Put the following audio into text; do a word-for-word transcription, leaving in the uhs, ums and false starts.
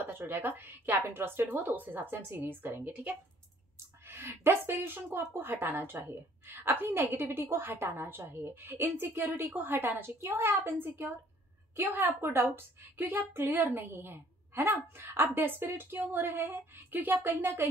पता चल जाएगा कि आप इंटरेस्टेड हो, तो उस हिसाब से हम सीरीज करेंगे, ठीक है। डेस्पिरेशन को आपको हटाना चाहिए, अपनी नेगेटिविटी को हटाना चाहिए, इनसिक्योरिटी को हटाना चाहिए। क्यों है आप इनसिक्योर, क्यों है आपको डाउट्स? क्योंकि आप क्लियर नहीं हैं, है ना। आप डेस्परेट क्यों हो रहे हैं? क्योंकि आप कहीं ना कहीं।